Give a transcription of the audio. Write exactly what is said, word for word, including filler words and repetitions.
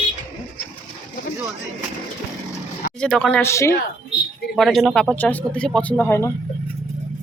এই যে দোকানে আসছি, বরের জন্য কাপড় চয়েস করতেছি, পছন্দ হয় না।